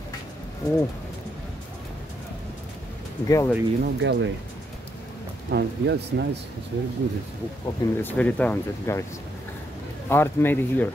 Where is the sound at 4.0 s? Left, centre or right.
Right.